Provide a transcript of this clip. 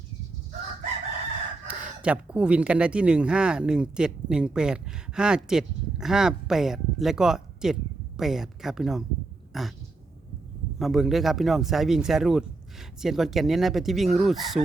จับคู่วินกันได้ที่ 15 17 18 57 58 และก็ 78 ครับพี่น้อง อ่ะ มาเบิ่งด้วยครับพี่น้องสายวิ่งสายรูดเซียนขอนแก่นเน้นให้ไปที่วิ่งรูด